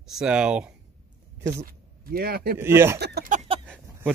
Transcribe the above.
So, because yeah. Yeah.